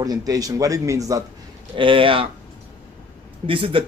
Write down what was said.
Orientation. What it means that this is the